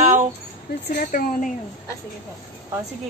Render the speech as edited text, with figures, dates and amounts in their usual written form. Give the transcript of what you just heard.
Sila muna yun. Ah, sige po. Oh, sige.